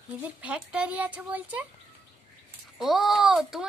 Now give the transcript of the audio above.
এদের ফ্যাক্টরি আছে বলছে। ও, তুমি।